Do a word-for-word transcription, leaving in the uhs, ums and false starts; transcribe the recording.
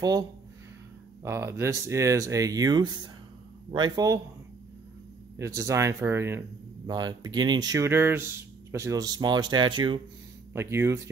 Uh, this is a youth rifle. It's designed for you know, uh, beginning shooters, especially those smaller statue like youth.